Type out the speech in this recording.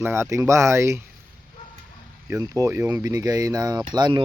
Ng ating bahay. Yun po yung binigay na plano.